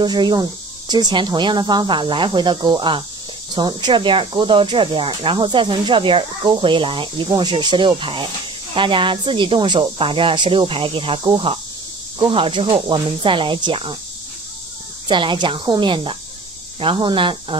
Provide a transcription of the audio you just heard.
就是用之前同样的方法来回的钩啊，从这边钩到这边，然后再从这边钩回来，一共是16排。大家自己动手把这16排给它钩好，钩好之后，我们再来讲后面的。然后呢，